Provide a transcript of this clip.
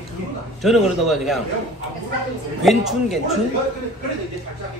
저는 그래도 그냥 괜춘 괜춘?